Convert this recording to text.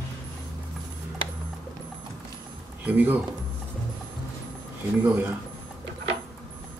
Here we go. Here we go, y'all.